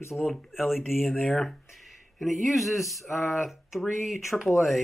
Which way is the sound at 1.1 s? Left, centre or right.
Centre.